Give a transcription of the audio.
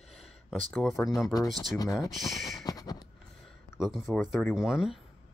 Let's go with our numbers to match. Looking for 31.